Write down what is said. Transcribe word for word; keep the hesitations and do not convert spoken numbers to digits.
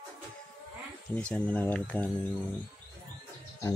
Ini saya menawarkan.